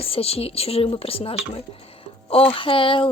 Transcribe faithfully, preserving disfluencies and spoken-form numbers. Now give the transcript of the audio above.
Чи чужими персонажами. Oh, hell.